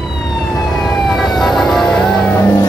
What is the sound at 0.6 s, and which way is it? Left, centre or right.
Emergency vehicle, centre.